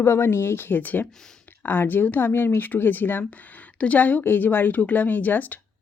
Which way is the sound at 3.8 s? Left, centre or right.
Left.